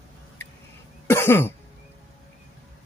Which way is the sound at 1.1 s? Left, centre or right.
Centre.